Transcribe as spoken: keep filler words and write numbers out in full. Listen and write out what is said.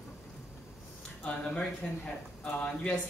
An American had uh, U S.